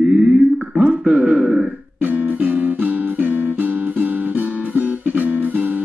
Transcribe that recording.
Pink Panther.